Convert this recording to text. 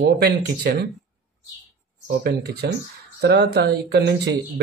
Open kitchen. తర్వాత ఇక్కడ నుంచి.